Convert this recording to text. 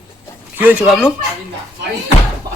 কি হয়েছে বাবলু?